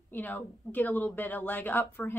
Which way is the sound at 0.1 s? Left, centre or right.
Left.